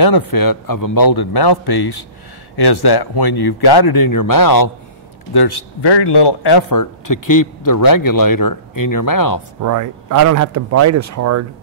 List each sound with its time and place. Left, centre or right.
0.0 s a man's voice: left
9.6 s speech: right